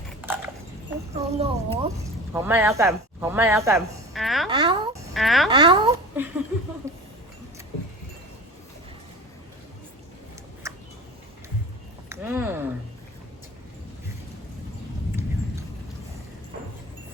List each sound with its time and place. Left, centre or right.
1.1 s speech: centre
2.3 s speech: centre
4.4 s babbling: centre
5.1 s speech: centre
5.5 s speech: centre
10.6 s a sound: centre
12.0 s speech: centre